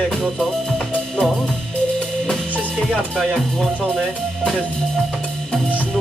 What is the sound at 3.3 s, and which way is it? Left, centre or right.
Speech, centre.